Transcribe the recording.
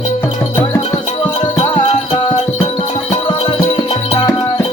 घोड्यावर स्वार झाला, चंदनपुराला गेला.